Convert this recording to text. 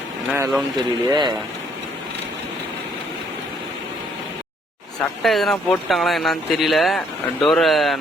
என்ன எல்லோன்னு தெரியலையே. சட்டை எதனா போட்டாங்களா என்னன்னு தெரியல. டோரை.